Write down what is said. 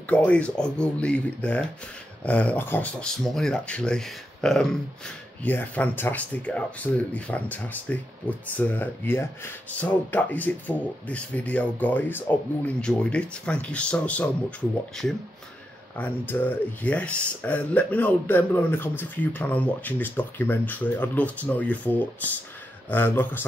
Guys, I will leave it there. I can't stop smiling, actually. Yeah, fantastic, absolutely fantastic. But yeah, so that is it for this video, guys. Hope you all enjoyed it. Thank you so, so much for watching. And yes, let me know down below in the comments if you plan on watching this documentary. I'd love to know your thoughts. Like I say,